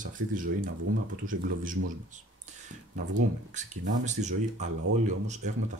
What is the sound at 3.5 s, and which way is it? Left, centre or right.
Speech, centre.